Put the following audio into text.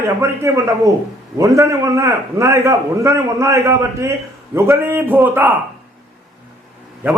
ఎవరికీ ఉండవు. ఉండని ఉన్నాయి కాబట్టి యుగళీభూత.